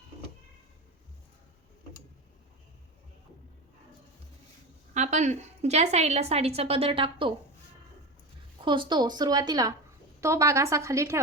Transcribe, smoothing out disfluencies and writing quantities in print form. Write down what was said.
आपण ज्या साईडला साडीचा पदर टाकतो, खोचतो सुरुवातीला, तो भाग असा खाली ठेवा.